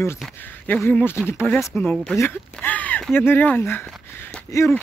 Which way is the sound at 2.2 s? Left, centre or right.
Left.